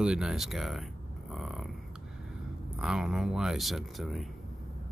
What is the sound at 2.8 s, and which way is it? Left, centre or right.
Speech, centre.